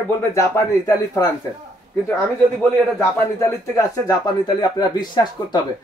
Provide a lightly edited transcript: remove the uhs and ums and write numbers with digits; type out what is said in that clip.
বলবে Japan, Italy, ফ্রান্সের, কিন্তু আমি যদি বলি এটা জাপান ইতালির থেকে আসছে, জাপান ইতালি আপনারা বিশ্বাস করতে হবে।